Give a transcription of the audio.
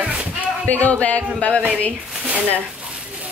Big old bag from Buybuy Baby and a